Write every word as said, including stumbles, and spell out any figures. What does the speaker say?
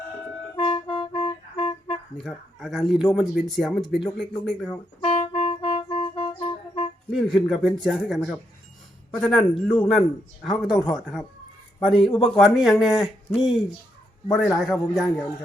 นี่ครับอาการลีดลงมันจะเป็นเสียงมันจะเป็นลกเล็กลกเล็กนะครับ ลีดขึ้นก็เป็นเสียงขึ้นกันนะครับ เพราะฉะนั้นลูกนั่นเขาก็ต้องถอดนะครับ บัดนี้อุปกรณ์มีอย่างแน่มี บ่ได้หลายครับผมอย่างเดียวนี่ครับ